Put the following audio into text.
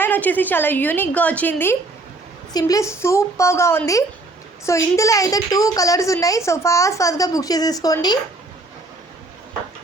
వచ్చేసి చాలా యూనిక్గా వచ్చింది, సింప్లీ సూపర్గా ఉంది. సో ఇందులో అయితే టూ కలర్స్ ఉన్నాయి. సో ఫాస్ట్ ఫాస్ట్గా బుక్ చేసేసుకోండి.